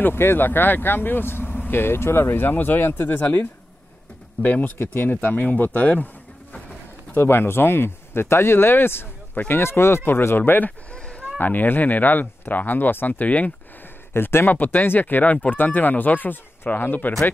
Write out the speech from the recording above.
Lo que es la caja de cambios, que de hecho la revisamos hoy antes de salir, vemos que tiene también un botadero. Entonces, bueno, son detalles leves, pequeñas cosas por resolver. A nivel general, trabajando bastante bien. El tema potencia, que era importante para nosotros, trabajando perfecto.